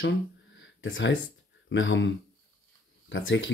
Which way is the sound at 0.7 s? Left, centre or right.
Left.